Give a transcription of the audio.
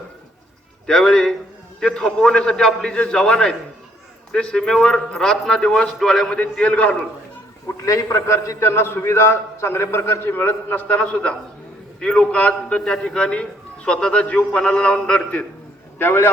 त्यावेळी ते थोपवण्यासाठी आपली जे जवान आहेत ते सीमेवर रात ना दिवस डोळ्यामध्ये तेल घालून कुठल्याही प्रकारची त्यांना सुविधा चांगल्या प्रकारची मिळत नसताना सुद्धा ती लोक आज तिथं त्या ठिकाणी स्वतःचा जीव पणाला लावून लढतील. त्यावेळी.